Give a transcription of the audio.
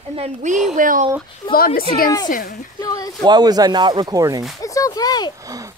And then we will vlog this again soon. No, it's Why was I not recording? It's okay.